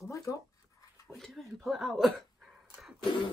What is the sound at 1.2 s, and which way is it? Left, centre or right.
Speech, centre.